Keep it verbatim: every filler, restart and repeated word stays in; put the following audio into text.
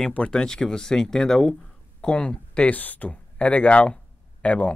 É importante que você entenda o contexto. É legal, é bom.